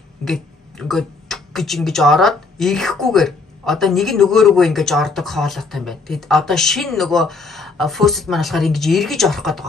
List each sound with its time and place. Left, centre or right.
0.2 s speech: centre